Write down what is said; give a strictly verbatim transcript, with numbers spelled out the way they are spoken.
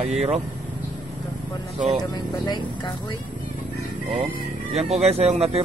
Yero. So, Kakuan lang siya gamay balay, kahoy. Oh, yan po guys yung natira.